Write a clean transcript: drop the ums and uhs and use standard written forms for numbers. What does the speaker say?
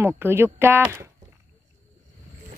Mus kwv yub kab.